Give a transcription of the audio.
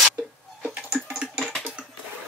(no speech)